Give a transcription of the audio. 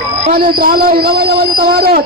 డ్రాలో 20వ జత వారు.